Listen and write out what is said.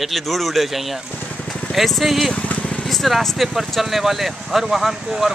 એટલી ધૂળ ઉડે છે અહીંયા. ऐसे ही इस रास्ते पर चलने वाले हर वाहन को और।